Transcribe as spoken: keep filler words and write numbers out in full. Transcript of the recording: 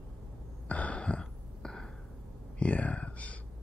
Yes.